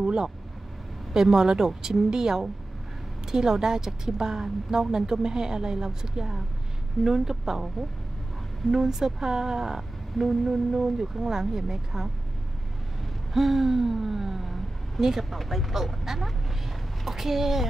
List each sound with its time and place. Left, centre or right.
0.0 s speech: centre
8.7 s speech: centre
9.8 s speech: centre
13.3 s gasp: centre
15.0 s speech: centre
15.2 s speech: centre